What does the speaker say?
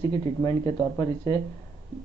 के ट्रीटमेंट के तौर पर इसे।